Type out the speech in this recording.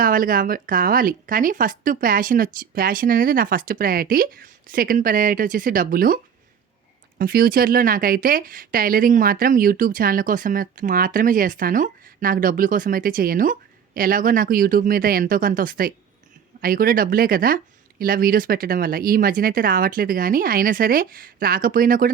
కావాలి. కానీ first passion అనేది నా first priority. Second priority వచ్చేసి డబ్బులు. ఫ్యూచర్లో నాకైతే టైలరింగ్ మాత్రం యూట్యూబ్ ఛానల్ కోసం మాత్రమే చేస్తాను. నాకు డబ్బుల కోసం అయితే చేయను. ఎలాగో నాకు యూట్యూబ్ మీద ఎంతో కొంత వస్తాయి. అవి కూడా డబ్బులే కదా! ఇలా వీడియోస్ పెట్టడం వల్ల. ఈ మధ్యనైతే రావట్లేదు గానీ, అయినా సరే రాకపోయినా కూడా.